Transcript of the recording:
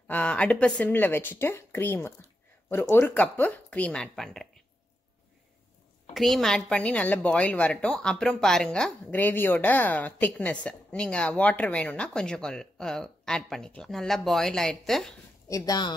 அடுப்பை சிம்மில் வச்சுட்டு க்ரீம் ஒரு cup cream add பண்ணுறேன். க்ரீம் ஆட் பண்ணி நல்லா பாயில் வரட்டும். அப்புறம் பாருங்கள் கிரேவியோட திக்னஸ். நீங்கள் வாட்டர் வேணும்னா கொஞ்சம் ஆட் பண்ணிக்கலாம். நல்லா பாயில் ஆகிடுத்து. இதுதான்.